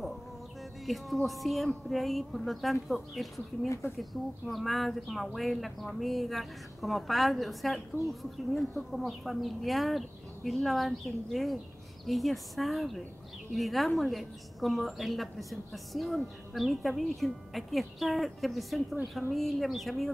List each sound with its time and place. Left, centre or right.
0.8 s speech: centre
3.6 s speech: left
4.0 s speech: centre